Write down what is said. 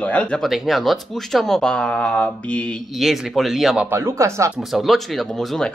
Jel? Zdaj pa, da jih ne noč spuščamo, pa bi jezili pol Liama pa Lukasa, smo se odločili, da bomo zunaj.